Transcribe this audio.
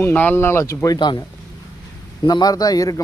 4 நாள் ஆச்சு போயிட்டாங்க. இந்த மாதிரி தான் இருக்குது.